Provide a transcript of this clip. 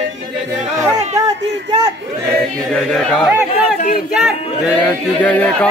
1 2 3 4 की जय जयकार। 1 2 3 4 जय की जय जयकार।